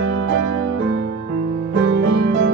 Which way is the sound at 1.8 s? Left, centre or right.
Right.